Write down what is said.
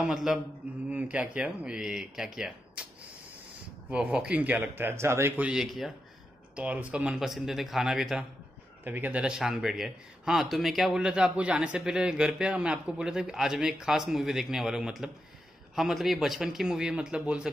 मतलब क्या किया, ये क्या किया, वो वॉकिंग क्या लगता है, ज़्यादा ही कुछ ये किया तो। और उसका मनपसंदीदा खाना भी था, तभी क्या ज़रा शांत बैठ गए। हाँ तो मैं क्या बोल रहा था आपको, जाने से पहले घर पे मैं आपको बोला था कि आज मैं एक खास मूवी देखने वाला हूँ। मतलब हाँ, मतलब ये बचपन की मूवी है, मतलब बोल सकते।